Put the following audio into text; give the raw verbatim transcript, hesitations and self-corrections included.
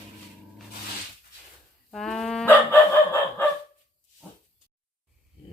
ว้า